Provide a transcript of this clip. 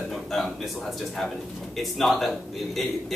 Missile has just happened. It's not that.